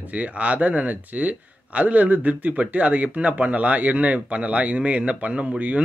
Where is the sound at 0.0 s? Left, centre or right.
Right.